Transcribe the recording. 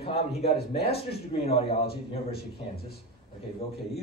He got his master's degree in audiology at the University of Kansas. Okay, go KU.